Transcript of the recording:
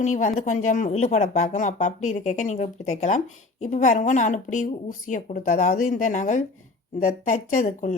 துணி வந்து கொஞ்சம் இழுபட பார்க்கும். அப்போ அப்படி இருக்க நீங்கள் இப்படி தைக்கலாம். இப்போ பாருங்க, நான் இப்படி ஊசியை கொடுத்து, அதாவது இந்த நாங்கள் இந்த தைச்சதுக்குள்ள.